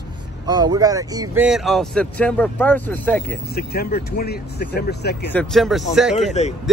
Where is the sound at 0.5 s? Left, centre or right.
Centre.